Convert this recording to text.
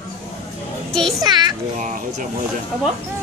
紫色。哇！開心開心。好冇？